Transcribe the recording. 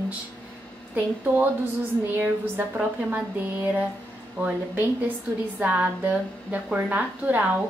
Tem todos os nervos da própria madeira, olha, bem texturizada, da cor natural.